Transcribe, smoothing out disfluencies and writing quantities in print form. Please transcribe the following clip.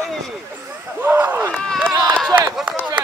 No, Trev.